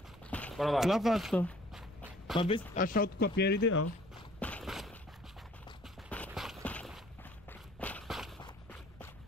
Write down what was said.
Bora lá. Lavar só. Talvez achar outro copinho era ideal.